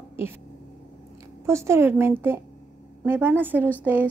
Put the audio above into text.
Y posteriormente me van a hacer ustedes.